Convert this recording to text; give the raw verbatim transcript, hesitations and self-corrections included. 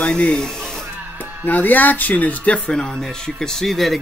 I need. Now the action is different on this. You can see that it